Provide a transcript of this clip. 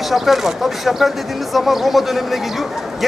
Şapel var. Tabii şapel dediğimiz zaman Roma dönemine gidiyor.